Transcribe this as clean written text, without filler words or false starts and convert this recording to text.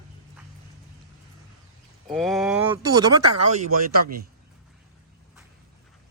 โอ้ตู้ต้องมาตั้งเอาอีกบ่ไอ้ตอกนี่